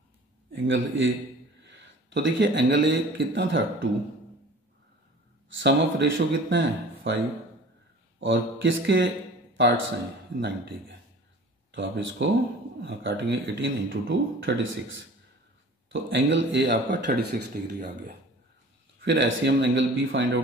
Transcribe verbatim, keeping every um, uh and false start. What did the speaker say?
Angle A, तो देखिए angle A कितना था? To, sum of ratio कितना है? फाइव, और किसके पार्ट्स हैं? नाइन्टी के। तो आप इसको काटेंगे eighteen into two thirty six, तो एंगल ए आपका thirty six degree आ गया। फिर ऐसे हम angle B find out.